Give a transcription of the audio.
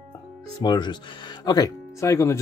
Smaller shoes. Okay, so I'm gonna